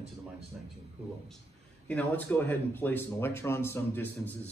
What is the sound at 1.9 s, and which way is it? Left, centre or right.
Speech, centre.